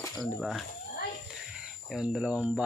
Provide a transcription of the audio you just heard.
Ano, di ba? Yung dalawang.